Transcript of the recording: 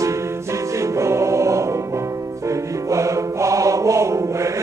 积极勇往，淬厉奋发我无畏。